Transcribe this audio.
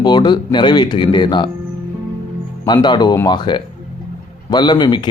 அன்போடு நிறைவேற்றுகின்றேனா? மன்றாடுவோமாக. வல்லமை மிக்க.